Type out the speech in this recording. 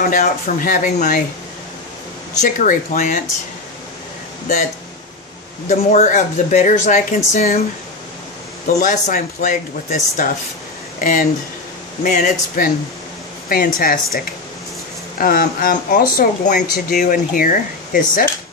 Found out from having my chicory plant that the more of the bitters I consume, the less I'm plagued with this stuff. And man, it's been fantastic. I'm also going to do in here hyssop.